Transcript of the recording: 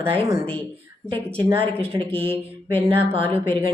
ఉంది. అంటే చిన్నారి కృష్ణుడికి వెన్న, పాలు, పెరుగు.